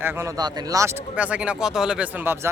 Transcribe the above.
এখনো দাঁত নেই। লাস্ট বেচা কিনা কত হলে বেচবেন বাপজান?